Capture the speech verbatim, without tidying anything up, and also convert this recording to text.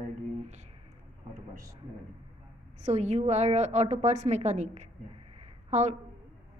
I doing auto parts mechanic. So you are a auto parts mechanic. Yeah. How?